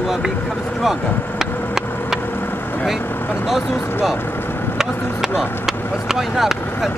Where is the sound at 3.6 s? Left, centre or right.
Left.